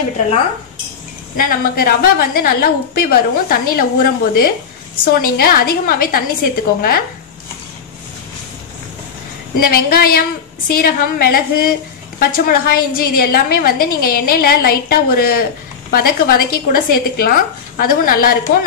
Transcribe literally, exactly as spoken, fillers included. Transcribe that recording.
விட்டுறலாம். ஏன்னா நமக்கு ரவை வந்து நல்லா உப்பி வரும் தண்ணியில் ஊறும் போது. ஸோ நீங்கள் அதிகமாகவே தண்ணி சேர்த்துக்கோங்க. இந்த வெங்காயம், சீரகம், மிளகு, பச்சை மிளகாய், இஞ்சி இது எல்லாமே வந்து நீங்கள் எண்ணெயில் லைட்டாக ஒரு வதக்கு வதக்கி கூட சேர்த்துக்கலாம், அதுவும் நல்லாயிருக்கும்.